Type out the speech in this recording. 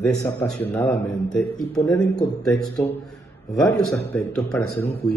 Desapasionadamente y poner en contexto varios aspectos para hacer un juicio.